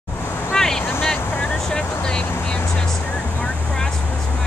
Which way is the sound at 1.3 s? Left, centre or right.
Left.